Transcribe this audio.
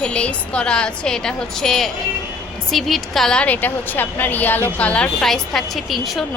Less করা আছে। এটা হচ্ছে সিভিট কালার, এটা হচ্ছে আপনার yellow colour. Price থাকছে 300।